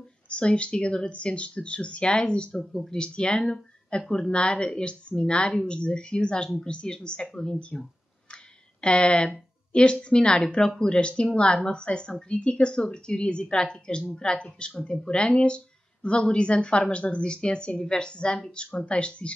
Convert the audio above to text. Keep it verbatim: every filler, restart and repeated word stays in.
Sou investigadora do Centro de Estudos Sociais e estou com o Cristiano a coordenar este seminário, Os Desafios às Democracias no Século vinte e um. Este seminário procura estimular uma reflexão crítica sobre teorias e práticas democráticas contemporâneas, valorizando formas de resistência em diversos âmbitos, contextos e